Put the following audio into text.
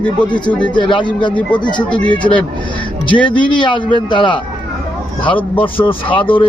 প্রতিশ্রুতি দিতে, রাজীব গান্ধী প্রতিশ্রুতি দিয়েছিলেন যেদিনই আসবেন তারা ভারতবর্ষ সাদরে।